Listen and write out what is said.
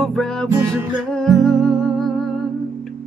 I was loved.